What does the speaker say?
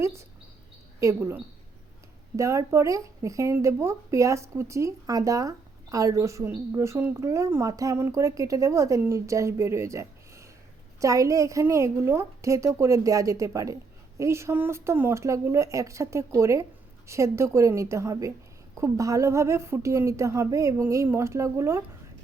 এগুলো দেওয়ার পরে এখানে দেব পেঁয়াজ কুচি, আদা আর রসুন। রসুনগুলোর মাথা এমন করে কেটে দেবো যাতে নির্যাস বেরোয় যায়। চাইলে এখানে এগুলো থেতো করে দেওয়া যেতে পারে। এই সমস্ত মশলাগুলো একসাথে করে সেদ্ধ করে নিতে হবে, খুব ভালোভাবে ফুটিয়ে নিতে হবে এবং এই মশলাগুলোর।